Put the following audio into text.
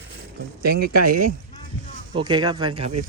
เต็งใกล้ๆเอง โอเคครับแฟนคลับ